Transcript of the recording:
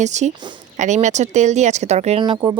নিয়েছি। আর এই মাছের তেল দিয়ে আজকে তরকারি রান্না করব।